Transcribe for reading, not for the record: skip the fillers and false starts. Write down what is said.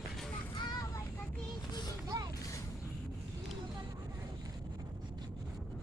Naaway kasi si Miguel.